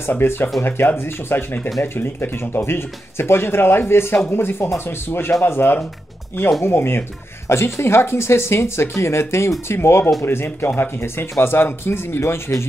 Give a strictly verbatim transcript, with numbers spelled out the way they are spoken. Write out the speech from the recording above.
Saber se já foi hackeado, existe um site na internet, o link tá aqui junto ao vídeo. Você pode entrar lá e ver se algumas informações suas já vazaram em algum momento. A gente tem hackings recentes aqui, né? Tem o T-Mobile, por exemplo, que é um hacking recente, vazaram quinze milhões de registros.